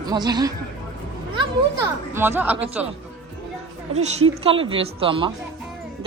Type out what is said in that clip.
মজা না? মজা। ওকে, চলো। এটা শীতকালের ড্রেস তো আমার।